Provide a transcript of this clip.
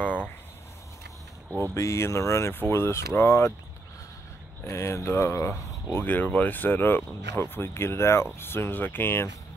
Will be in the running for this rod, and we'll get everybody set up and hopefully get it out as soon as I can.